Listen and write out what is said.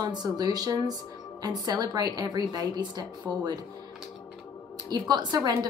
On solutions and celebrate every baby step forward. You've got surrender.